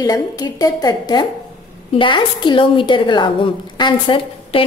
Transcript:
நீளம் கிட்டத்தட்ட dash கிலோமீட்டர்களாகும். Answer.